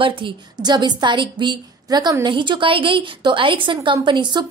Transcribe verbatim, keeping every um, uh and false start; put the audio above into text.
थी। जब इस तारीख भी रकम नहीं चुकाई गई तो Ericsson company.